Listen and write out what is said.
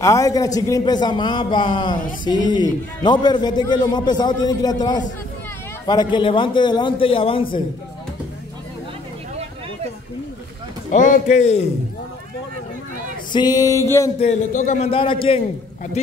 Ay, que la chiclín pesa más, va. Sí. No, pero fíjate que lo más pesado tiene que ir atrás. Para que levante delante y avance. Ok. Siguiente, le toca mandar a quién? A ti.